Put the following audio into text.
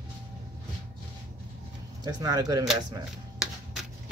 It's not a good investment.